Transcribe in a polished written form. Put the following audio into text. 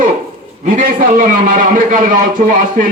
విదేశాల్లోనే ఉన్నారు, అమెరికాలో కావచ్చు, ఆస్ట్రేలియా.